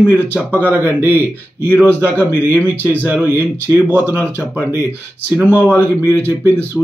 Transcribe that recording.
మీరు చెప్పగలగండి. ఈ రోజు దాకా మీరు ఏమి చేశారు, ఏం చేయబోతున్నారో చెప్పండి. సినిమా వాళ్ళకి మీరు చెప్పింది.